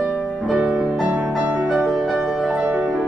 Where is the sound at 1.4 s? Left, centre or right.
Right.